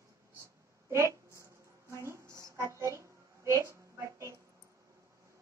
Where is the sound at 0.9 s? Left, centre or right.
Right.